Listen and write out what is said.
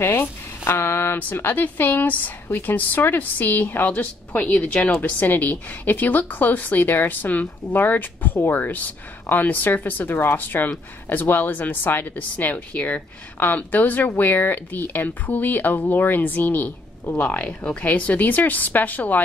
Okay, some other things we can sort of see, I'll just point you the general vicinity. If you look closely, there are some large pores on the surface of the rostrum as well as on the side of the snout here. Those are where the ampullae of Lorenzini lie. Okay, so these are specialized